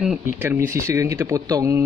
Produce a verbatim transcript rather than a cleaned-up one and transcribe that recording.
Ikan punya sisa kan kita potong.